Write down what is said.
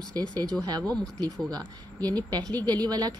दूसरे से जो है वो मुख्तलिफ होगा। यानी पहली गली वाला।